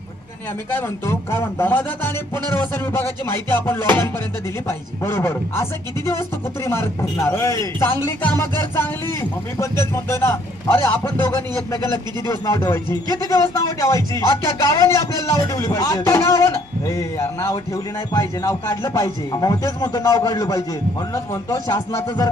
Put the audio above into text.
पटकन आम्ही काय म्हणतो? काय म्हणता? मदत आणि पुनर्वसन विभागाची माहिती आपण लोकांपर्यंत दिली पाहिजे. बरोबर. असं किती दिवस तू कुत्री मारत फिरणार? होय. चांगली कामं कर, चांगली. मग मी पण तेच म्हणतोय ना. अरे, आपण दोघांनी एकमेकांना किती दिवस नाव ठेवायची? किती दिवस नाव ठेवायची? अख्ख्या गावाने आपल्याला नाव ठेवली पाहिजे. अख्ख्या गावानं. ए यार, नाव ठेवली नाही पाहिजे, नाव काढलं पाहिजे. मग तेच म्हणतो, नाव काढलं पाहिजे. म्हणूनच म्हणतो, शासनाचं जर.